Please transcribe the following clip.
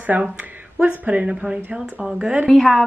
So we'll just put it in a ponytail, it's all good. We have